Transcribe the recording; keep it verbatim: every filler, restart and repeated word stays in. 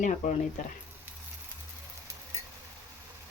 ಹಾಕೊಳ್ಳೋಣ ಈ ಥರ.